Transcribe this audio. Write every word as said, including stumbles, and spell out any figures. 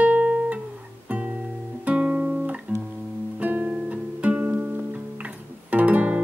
(no speech)